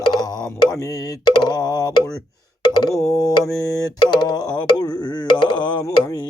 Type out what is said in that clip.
나무 아미타불 나무 아미타불 나무.